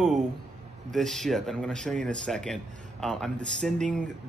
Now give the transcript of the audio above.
This ship, and I'm going to show you in a second. I'm descending.